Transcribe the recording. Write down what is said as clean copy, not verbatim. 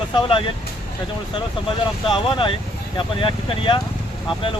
बसावं लागेल. त्याच्यामुळे सर्व समाजाला आमचं आव्हान आहे की आपण या ठिकाणी या आपल्या.